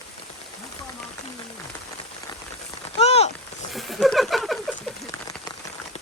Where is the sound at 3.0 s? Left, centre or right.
Centre.